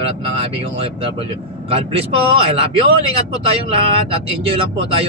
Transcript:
At mga amigong OFW. God bless po. I love you all. Ingat po tayong lahat at enjoy lang po tayo.